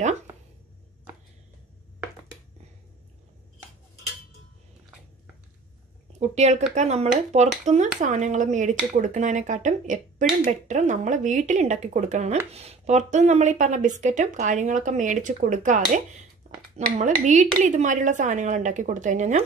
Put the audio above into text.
കുട്ടികൾക്കൊക്കെ നമ്മൾ പുറത്തുനിന്ന് സാധനങ്ങൾ മേടിച്ച് കൊടുക്കുന്നതിനെക്കാട്ടും എപ്പോഴും ബെറ്റർ നമ്മൾ വീട്ടിലുണ്ടാക്കി കൊടുക്കണതാണ്. പുറത്തുനിന്ന് നമ്മൾ ഈ പറഞ്ഞ ബിസ്ക്കറ്റും കാര്യങ്ങളൊക്കെ മേടിച്ച് കൊടുക്കാതെ നമ്മൾ വീട്ടിൽ ഇതുമാതിരിയുള്ള സാധനങ്ങൾ ഉണ്ടാക്കി കൊടുത്തു കഴിഞ്ഞാൽ.